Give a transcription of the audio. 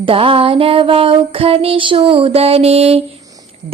ദാനവൗഘനിഷൂദനേ.